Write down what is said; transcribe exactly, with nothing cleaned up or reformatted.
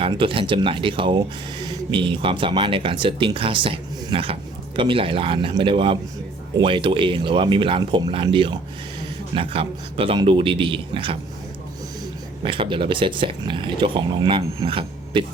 านตัวแทนจำหน่ายที่เขา มีความสามารถในการ setting ค่า sag นะครับ ก็มีหลายร้านนะ ไม่ได้ว่า อวยตัวเองหรือว่ามีร้านผมร้านเดียว นะครับ ก็ต้องดูดีๆนะครับ ไปครับเดี๋ยวเราไป set sag นะให้เจ้าของลองนั่งนะครับติด